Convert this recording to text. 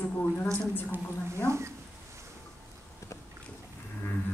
일어나셨는지 궁금하네요.